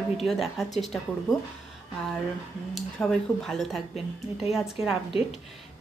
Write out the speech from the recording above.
Video দেখার চেষ্টা করব। আর সবাই খুব ভালো থাকবেন, এটাই আজকের আপডেট।